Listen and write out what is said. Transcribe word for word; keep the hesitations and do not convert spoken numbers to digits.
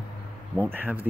won't have the